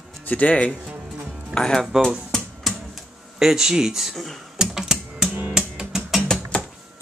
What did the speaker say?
Today, I have both Ed Sheets.